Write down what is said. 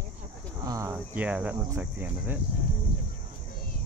Ah, yeah, that looks like the end of it.